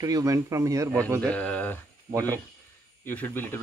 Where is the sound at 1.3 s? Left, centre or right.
Centre.